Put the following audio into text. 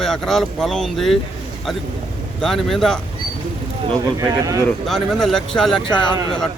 ఎకరాల పొలం ఉంది. అది దాని మీద 1,150,000.